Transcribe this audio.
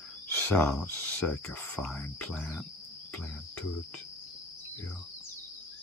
Sounds like a fine plant, tut. Yeah.